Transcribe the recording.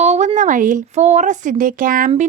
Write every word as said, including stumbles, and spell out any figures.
പോകുന്ന വഴിയിൽ ഫോറസ്റ്റിന്റെ ക്യാമ്പിൻ.